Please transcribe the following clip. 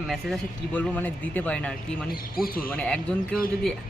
Message আসে কি বলবো, মানে দিতে পারি না আর কি, মানে প্রচুর, মানে একজনকেও যদি।